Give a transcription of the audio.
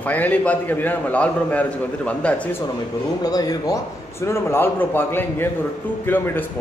Finally பார்த்தீங்க அப்படின்னா நம்ம லால் ப்ரோ மேரேஜுக்கு வந்துட்டு வந்தாச்சு. ஸோ நம்ம இப்போ ரூமில் தான் இருக்கோம். ஸோ இன்னும் நம்ம லால் ப்ரோ பார்க்கல. இங்கேருந்து ஒரு 2 கிலோமீட்டர்ஸ்.